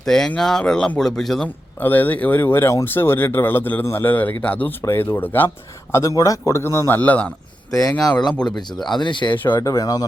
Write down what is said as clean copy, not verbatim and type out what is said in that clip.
തേങ്ങാ വെള്ളം പുളിപ്പിച്ചതും, അതായത് ഒരു ഔൺസ് 1 ലിറ്റർ വെള്ളത്തിലെടുത്ത് നല്ലപോലെ കലക്കിയിട്ട് അതും സ്പ്രേ ചെയ്ത് കൊടുക്കാം. അതും കൂടെ കൊടുക്കുന്നത് നല്ലതാണ്, തേങ്ങാ വെള്ളം പുളിപ്പിച്ചത്. അതിന് ശേഷമായിട്ട് വേണമെന്നുണ്ടെങ്കിൽ.